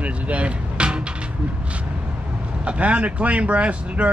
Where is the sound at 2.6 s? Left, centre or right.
Right.